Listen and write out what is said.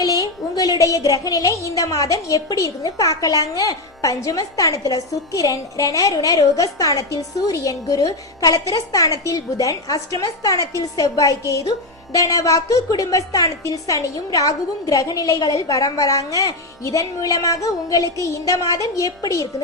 உங்களுடைய கிரகநிலை இந்த மாதம் எப்படி இருக்குன்னு பார்க்கலாங்க. பஞ்சமஸ்தானத்துல சுக்கிரன், ரண ருண ரோகஸ்தானத்தில் சூரியன் குரு, கலத்திரஸ்தானத்தில் புதன், அஷ்டமஸ்தானத்தில் செவ்வாய் கேது, தனவாக்கு குடும்பஸ்தானத்தில் சனியும் ராகுவும் கிரக நிலைகளில் வரம் வராங்க. இதன் மூலமாக உங்களுக்கு இந்த மாதம் எப்படி இருக்குன்னு